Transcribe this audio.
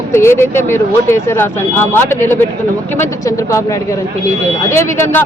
ఏదైతే మీరు ఓటేసారో ఆ మాట నిలబెట్టుకున్న ముఖ్యమంత్రి చంద్రబాబు నాయుడు గారు అని తెలియజేయాలి. అదేవిధంగా.